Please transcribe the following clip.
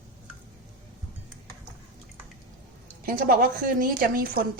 เห็นเขาบอกว่าคืนนี้จะมีฝน